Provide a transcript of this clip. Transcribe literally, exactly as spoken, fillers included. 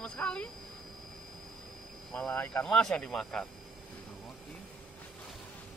Sama sekali. Malah ikan mas yang dimakan.